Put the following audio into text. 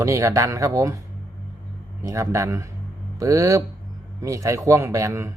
ตัวนี้ก็ดันครับผม นี่ครับดัน ปึ๊บ มีไขควงแบน